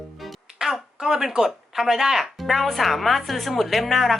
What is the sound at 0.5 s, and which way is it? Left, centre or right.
Speech, centre.